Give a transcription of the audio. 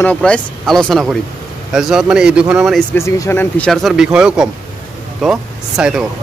Price আলোচনা কৰিম। তাৰপিছত মানে এই দুখনৰ মানে স্পেচিফিকেশ্যন এণ্ড ফিচাৰ্ছৰ বিষয়েও ক'ম, তো চাই থাকক।